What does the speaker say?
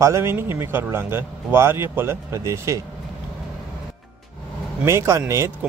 පළවෙනි හිමිකරු ළඟ වාරියපොළ ප්‍රදේශයේ. මේ කන්නේත්.